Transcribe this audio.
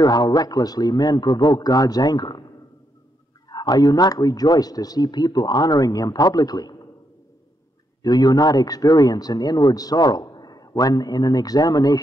How recklessly men provoke God's anger? Are you not rejoiced to see people honoring Him publicly? Do you not experience an inward sorrow when, in an examination